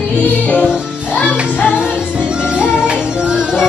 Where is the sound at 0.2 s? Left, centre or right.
Left.